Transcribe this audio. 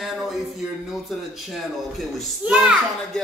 Channel if you're new to the channel. Okay, we're still trying to get.